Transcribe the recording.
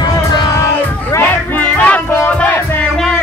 Red, green, and gold,